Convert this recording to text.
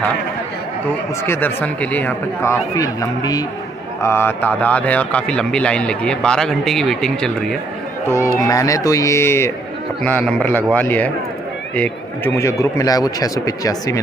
था, तो उसके दर्शन के लिए यहाँ पर काफ़ी लंबी तादाद है और काफ़ी लंबी लाइन लगी है। 12 घंटे की वेटिंग चल रही है। तो मैंने तो ये अपना नंबर लगवा लिया है। एक जो मुझे ग्रुप मिला है वो 685 मिला।